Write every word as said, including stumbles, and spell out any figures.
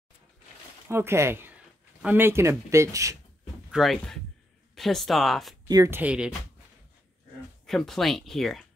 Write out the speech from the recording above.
Okay, I'm making a bitch, gripe, pissed off, irritated complaint here.